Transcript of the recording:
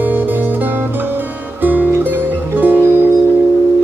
(no speech)